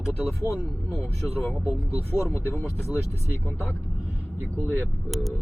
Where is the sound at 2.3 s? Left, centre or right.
Left.